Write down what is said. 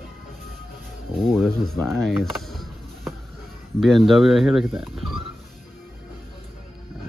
Oh, this is nice. BMW right here, look at that.